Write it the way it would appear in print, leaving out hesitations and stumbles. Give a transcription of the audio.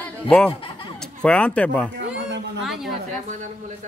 ¿Vos? ¿Fue antes, va? Años atrás.